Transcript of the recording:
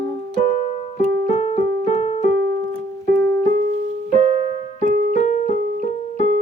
(no speech)